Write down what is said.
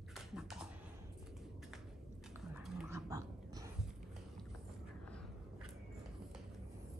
Nako. Mga bag.